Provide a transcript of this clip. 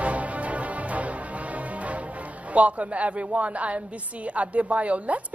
Welcome, everyone. I am Bisi Adebayo. Let's